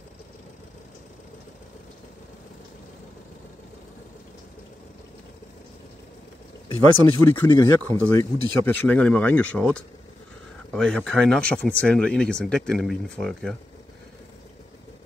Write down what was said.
Ich weiß auch nicht, wo die Königin herkommt. Also gut, ich habe jetzt schon länger nicht mehr reingeschaut. Aber ich habe keine Nachschaffungszellen oder ähnliches entdeckt in dem Bienenvolk. Ja.